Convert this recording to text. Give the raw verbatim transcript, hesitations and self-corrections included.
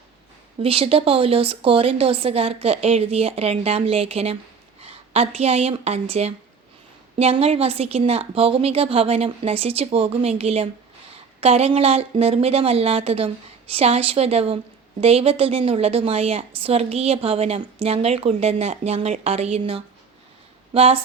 വിശുദ്ധ പൗലോസ് കോറിന്തോസുകാർക്ക് എഴുതിയ രണ്ടാം ലേഖനം, അധ്യായം അഞ്ച്. ഞങ്ങൾ വസിക്കുന്ന ഭൗമിക ഭവനം നശിച്ചു പോകുമെങ്കിലും കരങ്ങളാൽ നിർമ്മിതമല്ലാത്തതും ശാശ്വതവും ദൈവത്തിൽ നിന്നുള്ളതുമായ സ്വർഗീയ ഭവനം ഞങ്ങൾക്കുണ്ടെന്ന് ഞങ്ങൾ അറിയുന്നു. വാസ്.